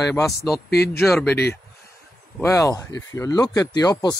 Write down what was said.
I must not be in Germany. Well, if you look at the opposite